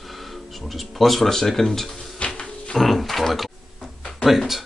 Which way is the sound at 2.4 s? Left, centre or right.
Left.